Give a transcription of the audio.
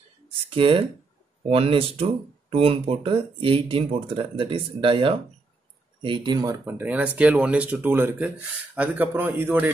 Scale 1:2ன்னு போட்டு 18 போட்டுறேன். That is dia 18 mark பண்ணுறேன். ஏன்னா ஸ்கேல் 1:2ல் இருக்குது. அதுக்கப்புறம் இதோடைய